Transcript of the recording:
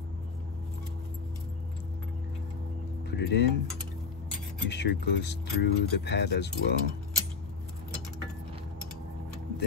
Put it in, make sure it goes through the pad as well.